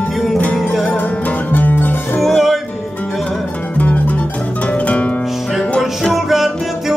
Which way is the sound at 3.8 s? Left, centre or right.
Left.